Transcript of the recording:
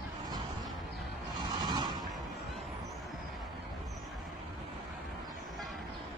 (no speech)